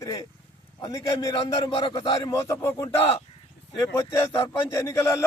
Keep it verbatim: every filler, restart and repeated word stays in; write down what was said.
అందుకే మీరందరూ మరొకసారి మోసపోకుండా రేపు వచ్చే సర్పంచ్ ఎన్నికలలో.